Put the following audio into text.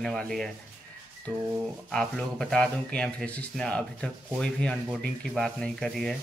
वाली है। तो आप लोगों को बता दूं कि एम्फेसिस ने अभी तक कोई भी अनबोर्डिंग की बात नहीं करी है।